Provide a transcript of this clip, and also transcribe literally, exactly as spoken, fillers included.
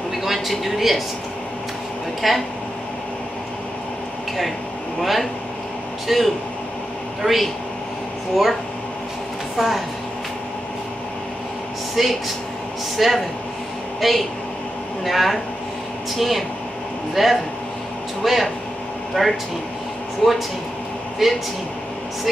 We're going to do this. Okay? Okay. One, two, three, four, five, six, seven, eight, nine, ten, eleven, twelve, thirteen, fourteen, fifteen, sixteen.